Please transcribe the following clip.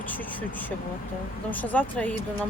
Чуть-чуть чего-то. Потому что завтра я еду на